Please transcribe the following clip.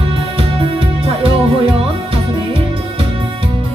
자, 여호연 가수님.